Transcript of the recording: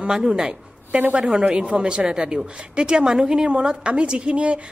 মানুহ নাই, তেনেকুৱা ধৰণৰ ইনফৰ্মেশ্যন এটা দিওঁ। তেতিয়া মানুহখিনিৰ মনত আমি যিখিনিয়ে।